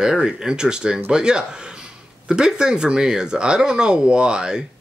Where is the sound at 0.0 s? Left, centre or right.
Centre.